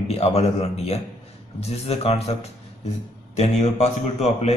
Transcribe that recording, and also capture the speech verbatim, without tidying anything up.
Be available on here. This is the concept. Then you are possible to apply.